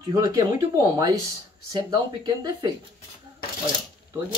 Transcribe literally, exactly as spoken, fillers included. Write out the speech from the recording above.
Tijolo aqui é muito bom, mas sempre dá um pequeno defeito. Olha, todinho.